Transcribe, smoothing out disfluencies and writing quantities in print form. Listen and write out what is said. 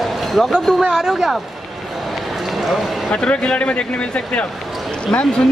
Lockup 2 में आ रहे हो क्या आप? खतरों के खिलाड़ी में देखने मिल सकते हैं आप? मैम सुनिए।